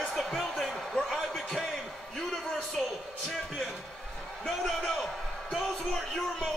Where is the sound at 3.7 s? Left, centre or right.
Centre.